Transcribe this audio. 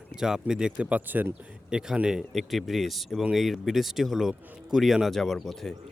যা আপনি দেখতে পাচ্ছেন এখানে একটি ব্রিজ এবং এই ব্রিজটি হলো কুড়িয়ানা যাওয়ার পথে।